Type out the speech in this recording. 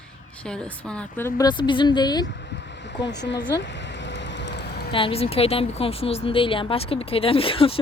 Şöyle ıspanakları. Burası bizim değil. Bir komşumuzun. Yani bizim köyden bir komşumuzun değil yani başka bir köyden bir komşumuzun.